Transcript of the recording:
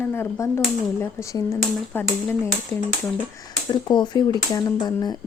നിർബന്ധമൊന്നുമില്ല. പക്ഷേ ഇന്ന് നമ്മൾ പതിവിൽ നേരത്തെ എണീറ്റുകൊണ്ട് ഒരു കോഫി കുടിക്കാമെന്നും പറഞ്ഞ്.